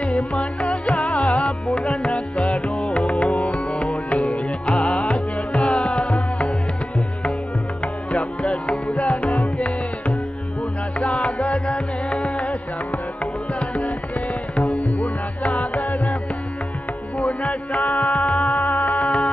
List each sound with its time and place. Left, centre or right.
0.0 s music: left
7.8 s music: left
17.2 s music: left